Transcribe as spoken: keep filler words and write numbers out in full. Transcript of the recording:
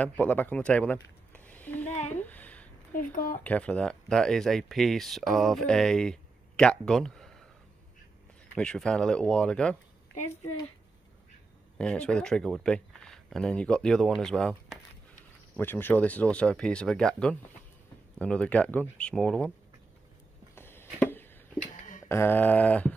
Put that back on the table then. And then we've got... Careful of that. That is a piece of a Gat gun, which we found a little while ago. There's the... Yeah, it's where the trigger would be. And then you've got the other one as well, which I'm sure this is also a piece of a Gat gun. Another Gat gun, smaller one. Uh,